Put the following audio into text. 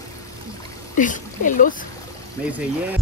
El oso. Me dice, yeah.